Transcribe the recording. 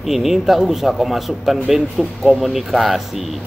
Ini tak usah kau masukkan bentuk komunikasi.